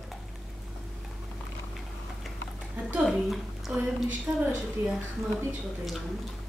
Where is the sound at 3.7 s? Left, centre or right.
Right.